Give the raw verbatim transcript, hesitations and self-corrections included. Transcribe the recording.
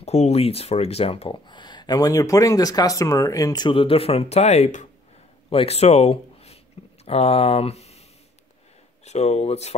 Cool leads, for example. And when you're putting this customer into the different type, like so, um, so let's